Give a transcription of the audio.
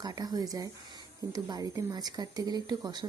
কাটা হয়ে যায়, কিন্তু বাড়িতে মাছ কাটতে গেলে একটু কষ্ট।